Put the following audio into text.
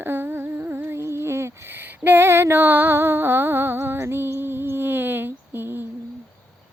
ย เด้นอนี่